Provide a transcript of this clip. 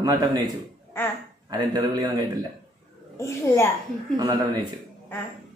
നന്നായിട്ട് അഭിനയിച്ചു. ആ. ആരും തെറിവിളിയൊന്നും കേട്ടില്ല? ഇല്ല. നന്നായിട്ട് അഭിനയിച്ചു. ആ.